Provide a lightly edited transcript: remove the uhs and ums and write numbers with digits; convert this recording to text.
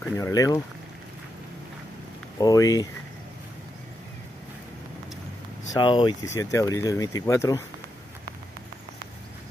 Cañaveralejo. Hoy, sábado 27 de abril de 2024.